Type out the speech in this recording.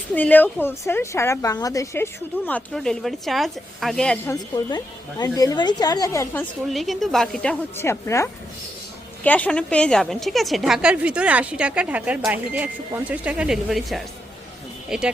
নিলেও হোলসেল সারা বাংলাদেশে, শুধুমাত্র ডেলিভারি চার্জ আগে অ্যাডভান্স করবেন। আর ডেলিভারি চার্জ আগে অ্যাডভান্স করলেই কিন্তু বাকিটা হচ্ছে আপনারা ক্যাশ অনে পেয়ে যাবেন, ঠিক আছে? ঢাকার ভিতরে 80 টাকা, ঢাকার বাইরে 150 টাকা ডেলিভারি চার্জ। এটা।